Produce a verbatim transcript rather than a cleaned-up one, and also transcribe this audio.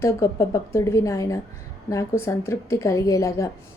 గొప్ప భక్తుడివి నాయన, నాకు సంతృప్తి కలిగేలాగా.